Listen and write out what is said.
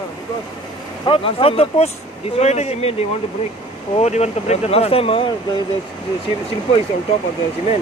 Because How to push? This one cement they want to break. Oh, they want to break that one. Last time the silver is on top of the cement.